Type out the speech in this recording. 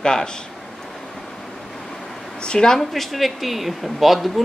প্রকাশ। শ্রীরামকৃষ্ণের একটি বদগুণ।